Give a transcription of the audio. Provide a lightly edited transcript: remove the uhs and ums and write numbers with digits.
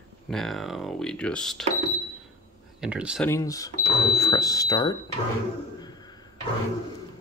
Now we just enter the settings, press start.